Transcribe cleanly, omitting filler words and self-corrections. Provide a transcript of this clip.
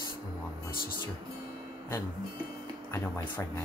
My mom and my sister. And I know my friend Matt.